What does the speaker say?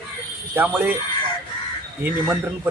त्यामुळे हे निमंत्रण.